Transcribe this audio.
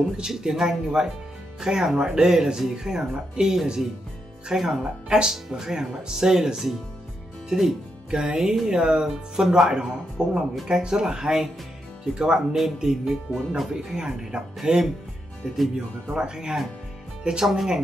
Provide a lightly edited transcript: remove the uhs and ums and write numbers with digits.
Cái chữ tiếng Anh như vậy, khách hàng loại D là gì, khách hàng loại I là gì, khách hàng loại S và khách hàng loại C là gì. Thế thì cái phân loại đó cũng là một cái cách rất là hay. Thì các bạn nên tìm cái cuốn Đọc vị khách hàng để đọc thêm, để tìm hiểu về các loại khách hàng. Thế trong cái ngành